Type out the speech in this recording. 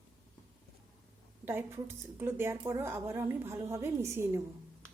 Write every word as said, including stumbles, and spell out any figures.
Dry ফ্রুটসগুলো দেওয়ার পরও আবারও আমি ভালোভাবে মিশিয়ে নেব।